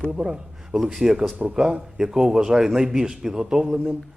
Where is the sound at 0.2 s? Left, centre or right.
Right.